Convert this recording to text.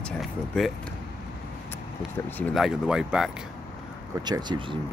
Town for a bit. Got to see my lady on the way back. Got to check to see if she's in.